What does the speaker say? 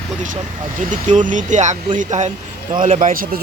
Position. আর যদি কেউ নিতে আগ্রহী থাকেন তাহলে ভাইয়ের সাথে।